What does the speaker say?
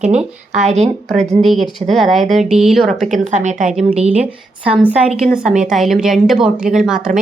ആര്യൻ പ്രതിനിധീകരിച്ചത്. അതായത് deal ഉറപ്പിക്കുന്ന സമയത്തായാലും deal സംസാരിക്കുന്ന സമയത്തായാലും രണ്ട് ബോട്ടിലുകൾ മാത്രമേ.